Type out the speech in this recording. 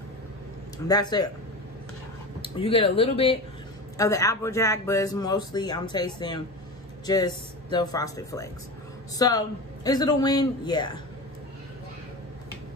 That's it. You get a little bit of the Applejack, but it's mostly I'm tasting just the Frosted Flakes. So, is it a win? Yeah.